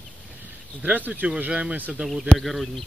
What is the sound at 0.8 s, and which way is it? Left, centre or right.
Speech, right.